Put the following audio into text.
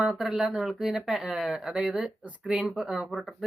മാത്രമല്ല, നിങ്ങൾക്ക് ഇതിനെ അതായത് സ്ക്രീൻ പ്രൊട്ടക്ട്.